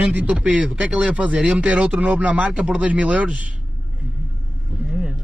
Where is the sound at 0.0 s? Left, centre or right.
Right.